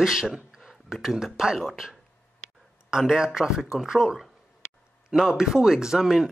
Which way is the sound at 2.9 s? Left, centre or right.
Centre.